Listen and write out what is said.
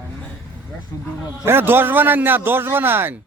হ্যাঁ, 10 বানান না, 10 বানান।